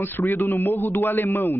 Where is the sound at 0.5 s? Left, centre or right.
Left.